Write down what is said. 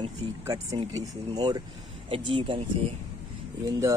See cuts and creases, more edgy you can say. Even the